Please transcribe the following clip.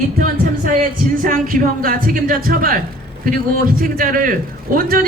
이태원 참사의 진상 규명과 책임자 처벌, 그리고 희생자를 온전히.